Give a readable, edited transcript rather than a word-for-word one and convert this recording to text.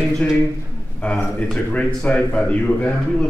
Changing. It's a great site by the U of M. We live